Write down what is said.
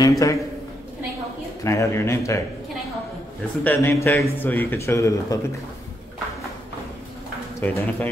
Name tag? Can I help you? Can I have your name tag? Can I help you? Isn't that name tag so you could show to the public? To identify